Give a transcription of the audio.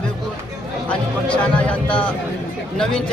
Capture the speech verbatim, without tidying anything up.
आणि पक्षांना आता नवीन.